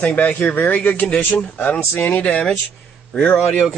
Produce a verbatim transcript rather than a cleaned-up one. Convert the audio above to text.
Thing back here, very good condition. I don't see any damage. Rear audio.